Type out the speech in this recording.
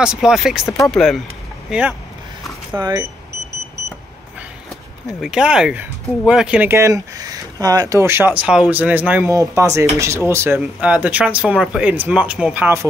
Supply fixed the problem. Yeah, so there we go, all working again. Door shuts, holds, and there's no more buzzing, which is awesome. The transformer I put in is much more powerful.